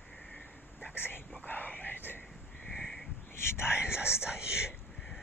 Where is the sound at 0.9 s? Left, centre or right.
Left.